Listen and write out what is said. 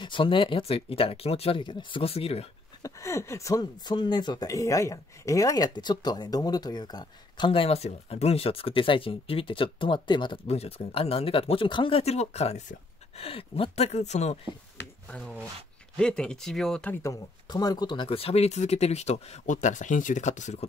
そんなやついたら気持ち悪いけどね。すごすぎるよ。そんなやつおったら AI やん。AI やってちょっとはね、どもるというか、考えますよ。文章作ってる最中にビビってちょっと止まって、また文章作る。あれなんでかって、もちろん考えてるからですよ。全くその、0.1秒たりとも止まることなく喋り続けてる人おったらさ、編集でカットするこ